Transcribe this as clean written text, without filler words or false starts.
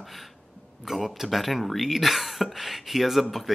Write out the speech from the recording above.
go up to bed and read. He has a book that